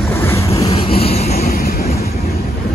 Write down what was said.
(no speech)